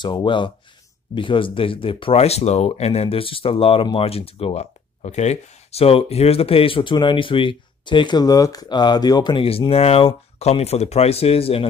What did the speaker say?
So well, because they price low and then there's just a lot of margin to go up. Okay, so here's the page for 293. Take a look. The opening is now. Call me for the prices. And